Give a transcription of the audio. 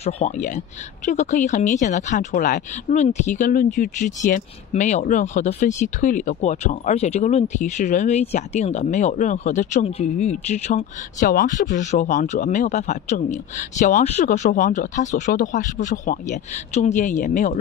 是谎言。这个可以很明显的看出来，论题跟论据之间没有任何的分析推理的过程，而且这个论题是人为假定的，没有任何的证据予以支撑。小王是不是说谎者，没有办法证明。小王是个说谎者，他所说的话是不是谎言，中间也没有。